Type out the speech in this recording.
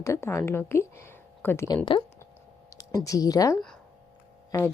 దాంట్లోకి కొద్దిగంత జీరా యాడ్.